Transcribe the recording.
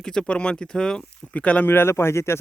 प्रमाण तिथं पिकाला मिळालं पाहिजे.